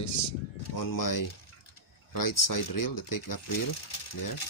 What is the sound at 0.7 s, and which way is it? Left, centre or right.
Speech, left.